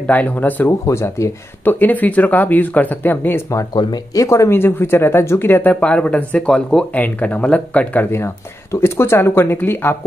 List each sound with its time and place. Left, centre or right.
0.0 s speech: left
0.7 s speech: left
1.6 s speech: left
3.7 s speech: left
4.2 s speech: left
4.5 s speech: left; by 6.9 s centre
6.9 s speech: centre
8.8 s speech: left